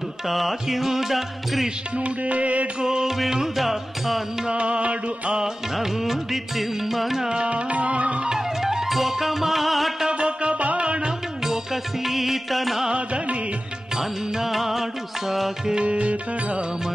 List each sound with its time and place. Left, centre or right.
0.3 s music: centre
2.0 s music: right
2.8 s music: right
3.5 s music: centre
4.5 s music: right
5.8 s music: centre
7.4 s music: right
8.3 s music: centre
10.0 s music: right
10.8 s music: right
11.4 s music: centre
12.9 s music: right
13.9 s music: centre
15.8 s music: right